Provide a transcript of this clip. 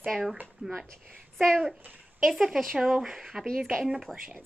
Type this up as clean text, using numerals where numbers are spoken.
So much. So it's official, Abby is getting the plushes.